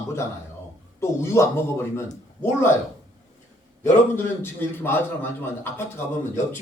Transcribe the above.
보잖아요. 또 우유 안 먹어버리면 몰라요. 여러분들은 지금 이렇게 마을 사람 많지만 아파트 가보면 옆집.